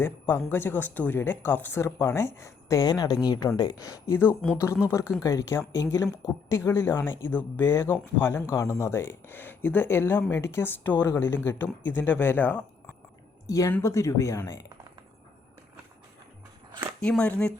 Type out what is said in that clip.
പങ്കജകസ്തൂരിയുടെ cough സിറപ്പാണ്. തേൻ അടങ്ങിയിട്ടുണ്ട്. ഇത് മുതിർന്നവർക്കും കഴിക്കാം, എങ്കിലും കുട്ടികളിലാണ് ഇത് വേഗം ഫലം കാണുന്നത്. ഇത് എല്ലാ മെഡിക്കൽ സ്റ്റോറുകളിലും കിട്ടും. ഇതിൻ്റെ വില 80 രൂപയാണ്. ഈ മരുന്ന്.